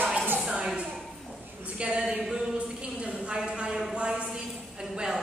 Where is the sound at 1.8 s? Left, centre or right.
Centre.